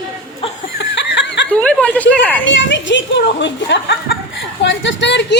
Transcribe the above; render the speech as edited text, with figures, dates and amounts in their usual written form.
তুমি 50 টাকা নিয়ে আমি কি করবো? 50 টাকার কি?